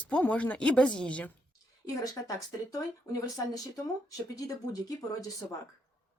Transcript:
Можна і без їжі. Іграшка Tax Toy універсальна ще й тому, що підійде будь-якій породі собак.